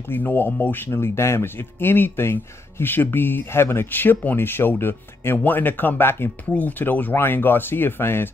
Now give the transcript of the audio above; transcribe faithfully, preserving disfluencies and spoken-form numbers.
Nor emotionally damaged. If anything, he should be having a chip on his shoulder and wanting to come back and prove to those Ryan Garcia fans.